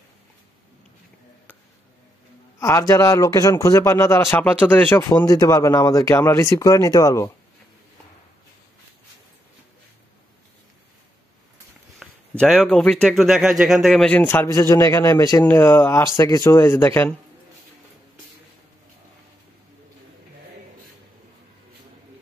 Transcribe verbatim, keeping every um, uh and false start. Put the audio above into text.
আর যারা লোকেশন খুঁজে পান না তারা শাপলা চত্বরে এসে ফোন দিতে পারবেন আমাদেরকে, আমরা রিসিভ করে নিতে পারবো। যাই হোক, অফিসটা একটু দেখায় যেখান থেকে মেশিন সার্ভিসের জন্য এখানে মেশিন আসছে কিছু, এই যে দেখেন।